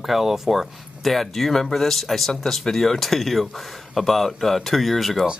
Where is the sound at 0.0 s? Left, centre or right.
Centre.